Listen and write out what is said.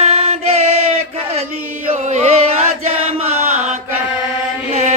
देख लियो ए अजमा के।